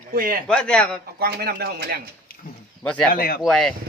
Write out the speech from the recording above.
อุ้ย บ่แซ่บ เอากวางไปนำได้ของมาแรง บ่แซ่บก็ป่วย